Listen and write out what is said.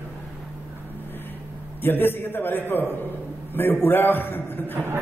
Y al día siguiente aparezco medio curado.